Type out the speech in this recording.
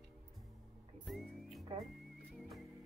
Ok, vamos a checar.